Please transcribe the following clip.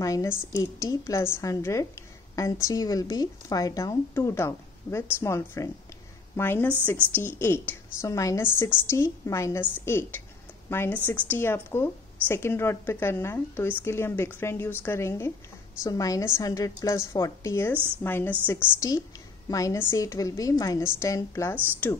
Minus 80 plus 100 and 3 will be 5 down 2 down with small friend. Minus 68. So minus 60 minus 8. Minus 60 आपको second rod पे करना है, तो इसके लिए हम big friend use करेंगे। So minus 100 plus 40 is minus 60, minus 8 will be minus 10 plus 2.